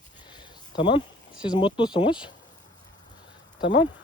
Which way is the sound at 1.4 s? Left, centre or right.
Centre.